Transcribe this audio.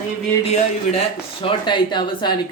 ഈ വീഡിയോ ഇവിടെ ഷോർട്ടായിട്ട് അവസാനിക്കും.